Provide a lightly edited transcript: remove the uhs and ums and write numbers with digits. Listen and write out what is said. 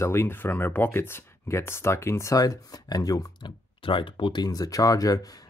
The lint from your pockets gets stuck inside and you try to put in the charger,